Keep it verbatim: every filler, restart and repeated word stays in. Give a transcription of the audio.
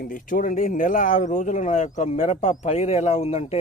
చూడండి, నెల ఆరు రోజులు నా యొక్క మిరప పైరు ఎలా ఉందంటే.